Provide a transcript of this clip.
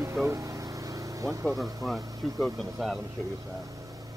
Two coats, one coat on the front, two coats on the side. Let me show you the side.